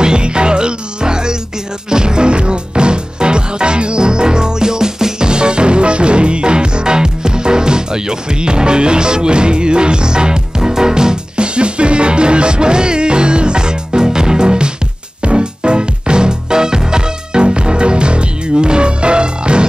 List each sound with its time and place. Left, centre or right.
0.0 s music: right